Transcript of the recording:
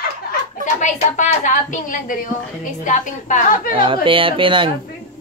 Isa pa, isa pa. Sa aping lang diri oh. Is aping pa. Happy, happy lang.